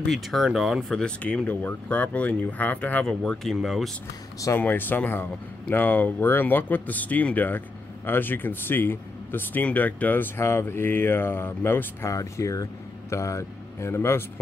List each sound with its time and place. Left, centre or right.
0.1 s speech: centre
0.8 s speech: centre
1.2 s speech: left
3.1 s speech: centre
4.6 s speech: left
10.4 s speech: left
12.1 s speech: left